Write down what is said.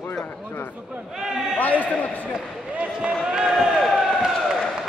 Hai, este, mă, câștigă.